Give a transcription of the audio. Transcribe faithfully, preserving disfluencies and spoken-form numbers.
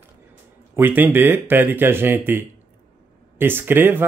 O item B pede que a gente escreva